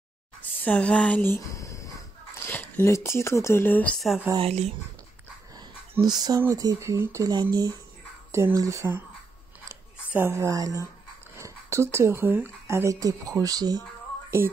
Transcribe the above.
Ça va aller. Le titre de l'œuvre, Ça va aller. Nous sommes au début de l'année 2020. Ça va aller. Tout heureux avec des projets et